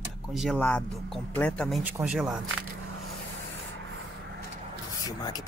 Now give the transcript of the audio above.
Tá congelado, completamente congelado. Vou filmar aqui.